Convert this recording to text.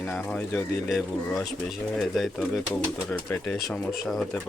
না হয়। যদি লেবুর রস বেশি হয়ে যায় তবে কবুতরের পেটে সমস্যা হতে পারে।